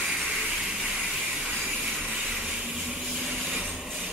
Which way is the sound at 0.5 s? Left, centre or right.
Centre.